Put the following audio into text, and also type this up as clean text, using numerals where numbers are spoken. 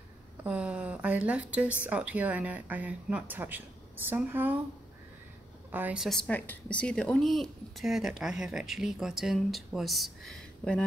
I left this out here and I have not touched. Somehow, I suspect, you see, the only tear that I have actually gotten was when